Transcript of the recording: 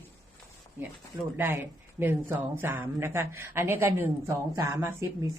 เนี่ยรูดได้หนึ่งสองสามนะคะ อันนี้ก็หนึ่งสองสามมา10มี